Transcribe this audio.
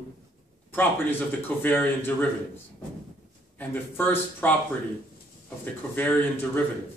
Properties of the covariant derivatives. And the first property of the covariant derivative.